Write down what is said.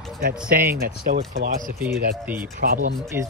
That saying, that Stoic philosophy that the problem is